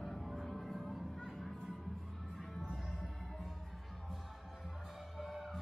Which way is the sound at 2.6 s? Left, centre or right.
Centre.